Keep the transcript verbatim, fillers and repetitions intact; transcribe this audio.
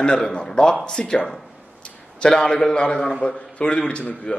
എന്ന് പറയും, ഡോക്സിക്കാണ്. ചില ആളുകൾ ആളെ കാണുമ്പോൾ തൊഴുതി പിടിച്ച് നിൽക്കുക.